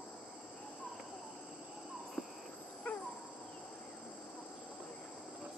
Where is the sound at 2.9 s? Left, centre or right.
Left.